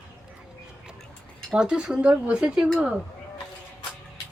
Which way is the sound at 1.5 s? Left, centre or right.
Centre.